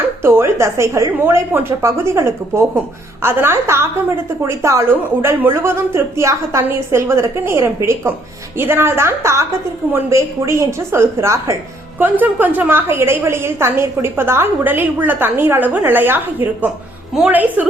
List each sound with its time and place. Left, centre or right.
0.2 s a woman's voice: right
11.9 s a woman's voice: right